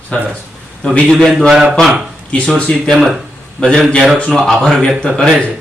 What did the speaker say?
સરસ. તો વિજુબેન દ્વારા પણ કિશોરસિંહ તેમજ બજરંગ ઝેરોક્સનો આભાર વ્યક્ત કરે છે.